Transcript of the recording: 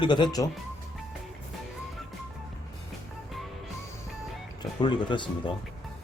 분리가 됐죠? 자, 분리가 됐습니다.